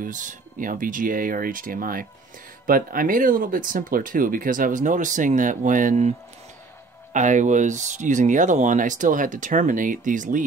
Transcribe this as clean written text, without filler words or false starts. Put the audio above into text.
Use, you know, VGA or HDMI. But I made it a little bit simpler too, because I was noticing that when I was using the other one, I still had to terminate these leads.